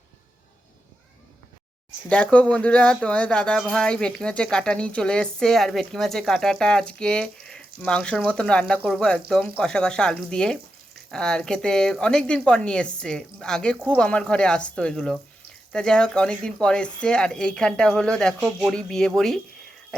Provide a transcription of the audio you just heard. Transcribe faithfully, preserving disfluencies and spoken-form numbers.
দেখো বন্ধুরা, তোমাদের দাদা ভাই ভেটকি মাছের কাঁটা নিয়ে চলে এসছে। আর ভেটকি মাছের কাঁটাটা আজকে মাংসর মতন রান্না করব, একদম কষা কষা আলু দিয়ে। আর খেতে অনেক দিন পর নিয়ে এসছে, আগে খুব আমার ঘরে আসতো এগুলো, তা যাই হোক অনেক দিন পর এসছে। আর এইখানটা হলো দেখো বড়ি, বিয়ে বড়ি।